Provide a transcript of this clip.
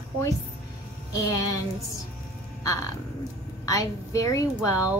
Turquoise, and I very well